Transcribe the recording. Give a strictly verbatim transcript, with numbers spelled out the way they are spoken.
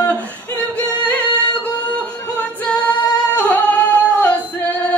Ibwigunze hose.